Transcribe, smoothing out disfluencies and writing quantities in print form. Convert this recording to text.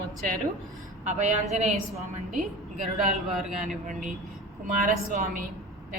వచ్చారు. అభయాంజనేయ స్వామి అండి, గరుడాల్వారు కానివ్వండి, కుమారస్వామి.